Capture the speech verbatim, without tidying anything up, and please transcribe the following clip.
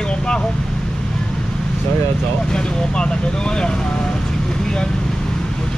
五百块。走就走。我听到五百，大家拢爱啊，一几几啊。